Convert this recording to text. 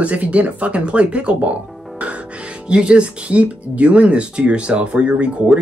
If you didn't fucking play pickleball. You just keep doing this to yourself where you're recording.